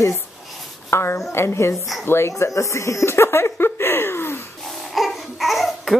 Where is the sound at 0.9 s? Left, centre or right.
Left.